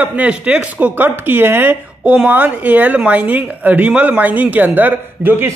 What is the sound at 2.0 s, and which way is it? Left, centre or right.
A woman's voice, right.